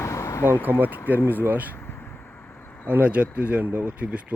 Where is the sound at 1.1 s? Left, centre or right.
Right.